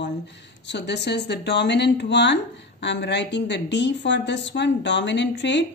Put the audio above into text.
So this is the dominant one. I am writing the D for this one, dominant trait.